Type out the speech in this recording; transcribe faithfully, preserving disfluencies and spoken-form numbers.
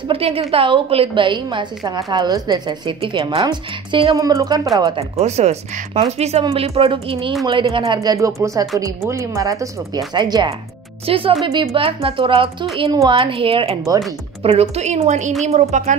Seperti yang kita tahu, kulit bayi masih sangat halus dan sensitif ya Mams, sehingga memerlukan perawatan khusus. Mams bisa membeli produk ini mulai dengan harga dua puluh satu ribu lima ratus rupiah saja. Zwitsal Baby Bath Natural two in one Hair and Body. Produk two in one ini merupakan